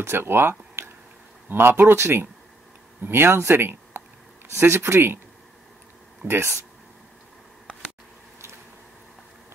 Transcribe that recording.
うつ薬はマプロチリン、ミアンセリン、セジプリンです。